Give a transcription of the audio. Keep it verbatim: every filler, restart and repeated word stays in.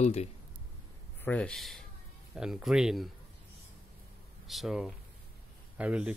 Healthy, fresh and green. So I will.